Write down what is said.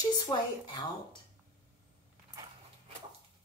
His way out.